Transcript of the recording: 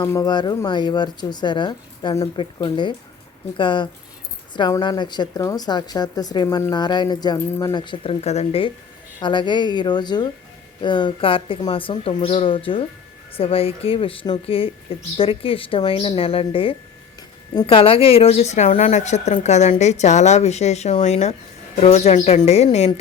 అమ్మవారు మా అయ్యవారు చూసారా, దండం పెట్టుకోండి. ఇంకా శ్రవణ నక్షత్రం సాక్షాత్తు శ్రీమన్నారాయణ జన్మ నక్షత్రం కదండి. అలాగే ఈరోజు కార్తీక మాసం 9వ రోజు, శివయ్యకి విష్ణుకి ఇద్దరికీ ఇష్టమైన నెల అండి. ఇంకా అలాగే ఈరోజు శ్రవణ నక్షత్రం కదండి, చాలా విశేషమైన రోజు అంటండి. నేను.